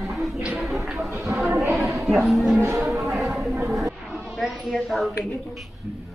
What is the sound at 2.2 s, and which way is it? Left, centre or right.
Speech, centre.